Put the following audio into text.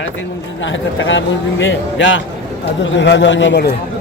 3.5 হাজার টাকা বুঝবি যা। আচ্ছা, দেখা যাক না বলে।